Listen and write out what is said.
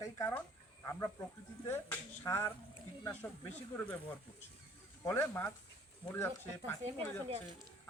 একটাই কারণ, আমরা প্রকৃতিতে সার কীটনাশক বেশি করে ব্যবহার করছি, ফলে মাছ মরে যাচ্ছে, পাখি মরে যাচ্ছে।